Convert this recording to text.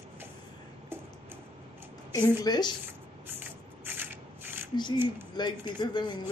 English. She like teaches them English.